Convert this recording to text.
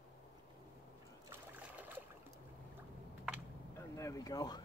And there we go.